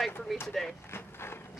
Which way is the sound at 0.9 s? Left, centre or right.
Left.